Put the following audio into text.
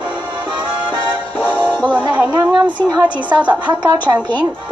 無論你係啱啱先開始收集黑膠唱片。